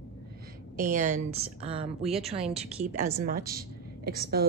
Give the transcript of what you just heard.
And we are trying to keep as much exposed.